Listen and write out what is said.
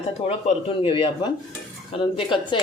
आता थोडं परतून घेऊया आपण, कारण ते कच्चं आहे.